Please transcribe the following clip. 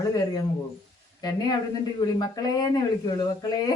അവള് കയറി അങ്ങ് പോകും. എന്നെ അവിടെ നിന്നിട്ട് വിളി, മക്കളേന്നെ വിളിക്കുള്ളൂ, മക്കളേ.